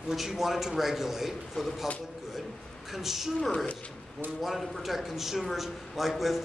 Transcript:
which he wanted to regulate for the public good, consumerism, when we wanted to protect consumers, like with